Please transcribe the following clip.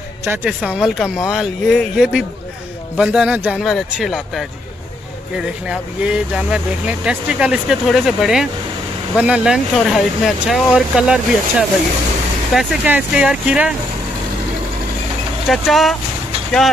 चाचे सांवल का माल, ये भी बंदा ना जानवर अच्छे लाता है जी। ये देख लें आप, ये जानवर देख लें, टेस्टिकल इसके थोड़े से बड़े हैं, वरना लेंथ और हाइट में अच्छा है और कलर भी अच्छा है भाई। पैसे क्या है इसके यार? खीरा है चाचा क्या?